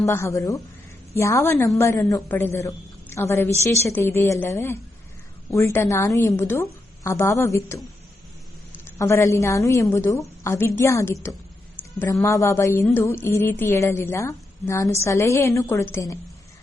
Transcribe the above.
ಅವರು ಯಾವ ನಂಬರನ್ನು ಪಡೆದರು? ಅವರ ವಿಶೇಷತೆ ಇದೆಯಲ್ಲವೇ? ಉಲ್ಟ ನಾನು ಎಂಬುದು ಅಭಾವವಿತ್ತು. ಅವರಲ್ಲಿ ನಾನು ಎಂಬುದು ಅವಿದ್ಯೆ ಆಗಿತ್ತು. ಬ್ರಹ್ಮಬಾಬಾ ಎಂದೂ ಈ ರೀತಿ ಹೇಳಲಿಲ್ಲ, ನಾನು ಸಲಹೆಯನ್ನು ಕೊಡುತ್ತೇನೆ.